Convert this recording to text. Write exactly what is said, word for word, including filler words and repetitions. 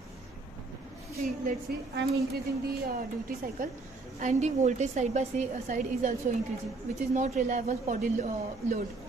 See, let's see, I am increasing the uh, duty cycle and the voltage side by side is also increasing, which is not reliable for the uh, load.